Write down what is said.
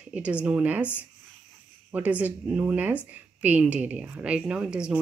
It is known as, what is it known as? Paint area. Right now it is known